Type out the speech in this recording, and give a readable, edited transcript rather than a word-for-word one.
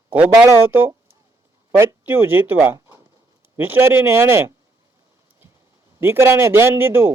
ઘોબાળો હતો. પત્યું જીતવા વિચારીને એણે દીકરાને ધ્યાન દીધું.